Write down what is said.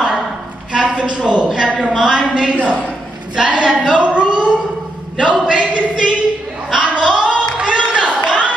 Have control. Have your mind made up. I have no room, no vacancy. I'm all filled up.